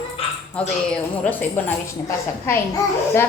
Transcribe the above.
હવે હું રસોઈ બનાવીશ ને પાછા ખાઈને.